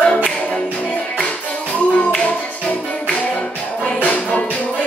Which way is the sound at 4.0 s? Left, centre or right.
Left.